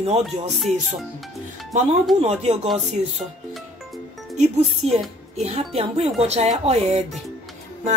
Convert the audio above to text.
Na ọ dị ọsịsọ, mana ọ bụrụ na ọ dị oge ọsịsọ, ibusie ịhapụ ya, mgbe ịgwọcha ya, ọ ya ede. Ma.